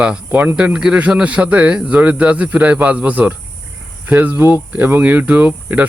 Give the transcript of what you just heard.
Content ক্রিয়েশনের সাথে জড়িত আছি প্রায় 5 বছর। ফেসবুক এবং ইউটিউব এটা।